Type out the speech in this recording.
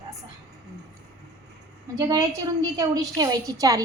असा. म्हणजे गळ्याची रुंदी तेवढीच ठेवायची 4.